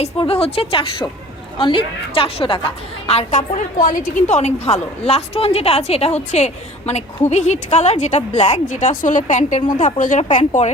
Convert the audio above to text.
Price পড়বে হচ্ছে 400, only 400 টাকা। আর কাপড়ের কোয়ালিটি কিন্তু অনেক ভালো। লাস্ট ওয়ান যেটা আছে এটা হচ্ছে মানে খুবই হিট কালার, যেটা ব্ল্যাক, যেটা আসলে প্যান্টের মধ্যে আপনারা যারা প্যান্ট পরেন।